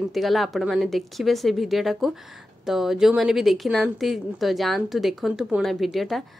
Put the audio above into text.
କେମିତି ଗଲା, ଆପଣମାନେ ଦେଖିବେ ସେ ଭିଡ଼ିଓଟାକୁ। ତ ଯେଉଁମାନେ ବି ଦେଖିନାହାନ୍ତି, ତ ଯାଆନ୍ତୁ ଦେଖନ୍ତୁ ପୁରୁଣା ଭିଡ଼ିଓଟା।